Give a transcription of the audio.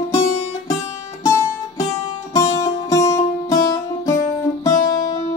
(no speech)